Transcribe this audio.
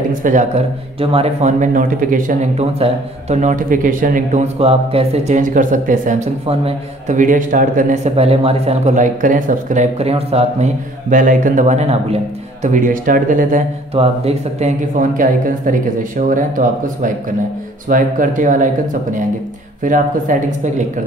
Settings पे जाकर जो हमारे फ़ोन में नोटिफिकेशन रिंगटोन्स है, तो नोटिफिकेशन रिंगटोन्स को आप कैसे चेंज कर सकते हैं सैमसंग फ़ोन में। तो वीडियो स्टार्ट करने से पहले हमारे चैनल को लाइक करें, सब्सक्राइब करें और साथ में ही बेल आइकन दबाना ना भूलें। तो वीडियो स्टार्ट कर लेते हैं। तो आप देख सकते हैं कि फ़ोन के आइकन्स तरीके से शो हो रहे हैं, तो आपको स्वाइप करना है। स्वाइप करते हुए वाला आइकन अपने आएंगे, फिर आपको सेटिंग्स पे क्लिक कर।